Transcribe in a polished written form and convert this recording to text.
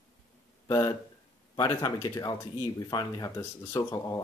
But by the time we get to LTE, we finally have the so-called all